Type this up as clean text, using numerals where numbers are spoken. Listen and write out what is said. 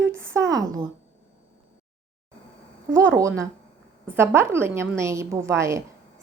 Сало. Ворона. Забарвлення в неї буває.